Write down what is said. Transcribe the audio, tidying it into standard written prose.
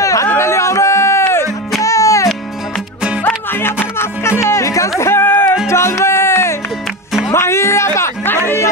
হাততালি হবে। ঠিক আছে, চলবে। মাহি আপা।